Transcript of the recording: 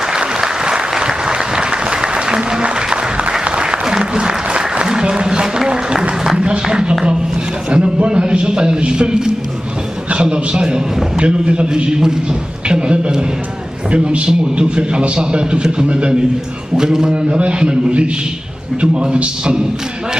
قلتها واحد الخطرة، قلتها شحال من خطره. أنا با نهار جا طاير الجبل خلى وصايا، قالوا لي غادي يجي ولد، كان على باله، قال لهم سموه التوفيق على صاحبه التوفيق المدني، وقال لهم أنا رايح ما نوليش وأنتم غادي تستقلوا.